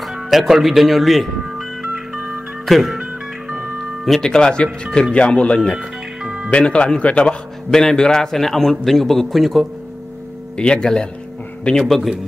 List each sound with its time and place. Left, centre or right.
0.1 s speech: centre
1.8 s music: centre
2.6 s a man's voice: centre
3.0 s music: centre
4.0 s speech: centre
4.3 s a man's voice: centre
6.2 s music: centre
6.5 s speech: left
7.7 s a man's voice: centre
10.6 s speech: centre
11.8 s a man's voice: centre